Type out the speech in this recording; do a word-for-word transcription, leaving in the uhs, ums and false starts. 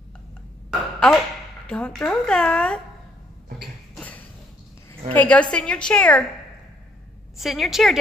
Oh, don't throw that. Okay. All right. Okay, go sit in your chair. Sit in your chair.